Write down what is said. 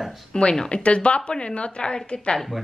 Bueno, entonces voy a ponerme otra a ver qué tal. Bueno.